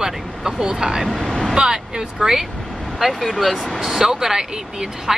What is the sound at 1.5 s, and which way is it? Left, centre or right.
Speech, right.